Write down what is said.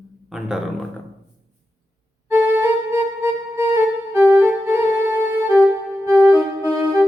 అంటారనమాట.